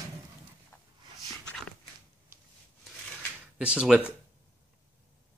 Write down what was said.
This is with